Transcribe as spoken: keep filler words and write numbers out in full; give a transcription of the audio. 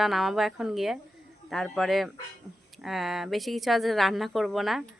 নামাবো এখন গিয়ে, তারপরে বেশি কিছু আজ রান্না করব না।